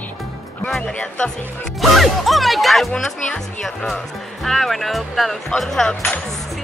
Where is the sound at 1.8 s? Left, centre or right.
Centre.